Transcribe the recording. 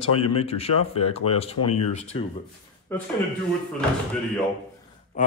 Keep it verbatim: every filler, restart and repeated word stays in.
That's how you make your shop vac last twenty years too. But that's gonna do it for this video.